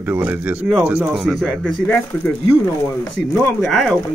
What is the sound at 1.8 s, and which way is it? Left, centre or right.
Speech, left.